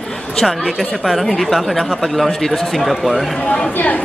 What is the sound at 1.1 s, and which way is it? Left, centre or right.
Speech, centre.